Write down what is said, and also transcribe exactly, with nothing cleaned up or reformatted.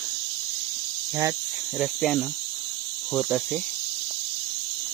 ह्याच रस्त्यानं होत असे.